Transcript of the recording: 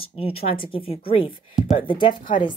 you trying to give you grief. But the Death card is